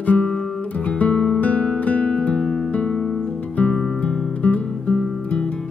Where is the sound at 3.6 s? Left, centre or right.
Left.